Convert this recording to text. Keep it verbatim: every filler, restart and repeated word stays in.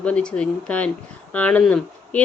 നിർബന്ധിച്ചത് താൻ ആണെന്നും.